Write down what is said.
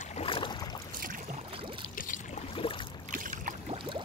(no speech)